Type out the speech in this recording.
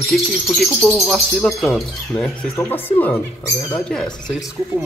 Por que que o povo vacila tanto, né? Vocês estão vacilando, a verdade é essa. Vocês desculpam o